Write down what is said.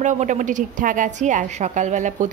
আমরাও মোটামুটি ঠিকঠাক আছি। আর সকালবেলা।